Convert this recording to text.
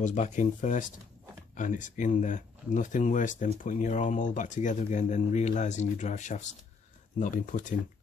Goes back in first, and it's in there. Nothing worse than putting your arm all back together again, then realizing your drive shaft's not been put in.